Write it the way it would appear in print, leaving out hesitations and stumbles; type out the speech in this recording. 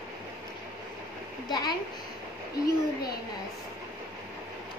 Then Uranus.